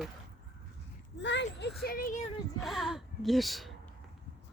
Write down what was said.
Ben içeri gireceğim. Gir.